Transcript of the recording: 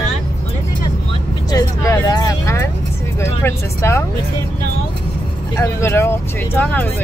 His brother and aunt. We go to Princestown. And we go to Rock Tree Town and we go.